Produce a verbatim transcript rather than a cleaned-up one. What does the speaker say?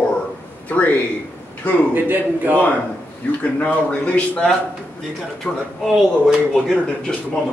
Three, two, It didn't go. one. You can now release that. You gotta turn it all the way. We'll get it in just a moment.